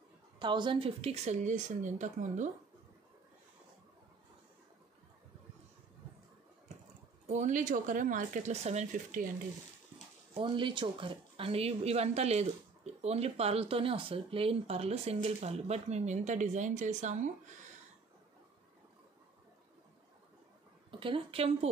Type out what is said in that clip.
1050కి cell చేసింది ఇంతకుముందు. Only చోకరే మార్కెట్లో 750 అండి ఇది, ఓన్లీ చోకరే. అండ్ ఇవంతా లేదు, ఓన్లీ పర్ల్తోనే వస్తుంది, plain pearl, single pearl. But మేము ఎంత డిజైన్ చేసాము, ఓకేనా. కెంపు.